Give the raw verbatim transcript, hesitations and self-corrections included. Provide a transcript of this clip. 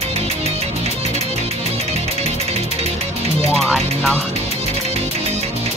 One.